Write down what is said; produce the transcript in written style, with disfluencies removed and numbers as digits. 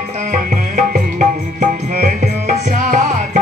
तन रूप भजो साध।